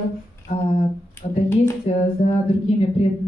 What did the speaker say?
Доесть за другими преданными.